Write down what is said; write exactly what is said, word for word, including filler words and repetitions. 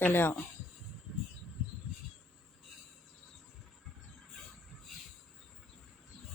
แต่แล้ว